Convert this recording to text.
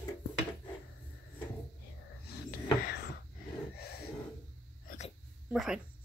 Okay, we're fine.